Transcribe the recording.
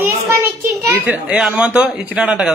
ఏ హనుమంతు ఇచ్చినాడంట కదా.